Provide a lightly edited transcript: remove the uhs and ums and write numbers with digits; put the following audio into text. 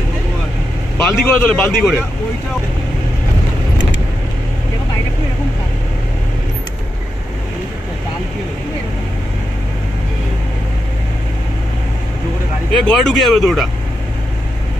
বালতি করে তোলে, বালতি করে। এ গড়ে ঢুকে যাবে তো ওটা।